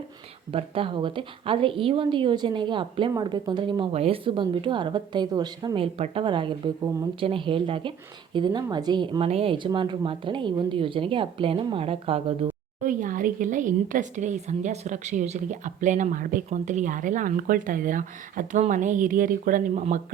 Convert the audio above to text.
ಬರ್ತಾ ಹೋಗುತ್ತೆ. ಆದರೆ ಈ ಒಂದು ಯೋಜನೆಗೆ ಅಪ್ಲೈ ಮಾಡಬೇಕು ಅಂದರೆ ನಿಮ್ಮ ವಯಸ್ಸು ಬಂದುಬಿಟ್ಟು 65 ವರ್ಷದ ಮೇಲ್ಪಟ್ಟವರಾಗಿರಬೇಕು. ಮುಂಚೆನೇ ಹೇಳ್ದಾಗೆ ಇದನ್ನು ಮನೆಯ ಯಜಮಾನರು ಮಾತ್ರನೇ ಈ ಒಂದು ಯೋಜನೆಗೆ ಅಪ್ಲೈನ ಮಾಡೋಕ್ಕಾಗೋದು. ಯಾರಿಗೆಲ್ಲ ಇಂಟ್ರೆಸ್ಟ್ ಇದೆ ಈ ಸಂಧ್ಯಾ ಸುರಕ್ಷಾ ಯೋಜನೆಗೆ ಅಪ್ಲೈನ ಮಾಡಬೇಕು ಅಂತೇಳಿ ಯಾರೆಲ್ಲ ಅಂದ್ಕೊಳ್ತಾ ಇದ್ದೀರಾ, ಅಥವಾ ಮನೆ ಹಿರಿಯರಿಗೆ ಕೂಡ ನಿಮ್ಮ ಮಕ್ಕಳು.